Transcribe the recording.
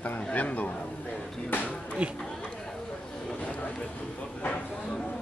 Están enfriando. Ih.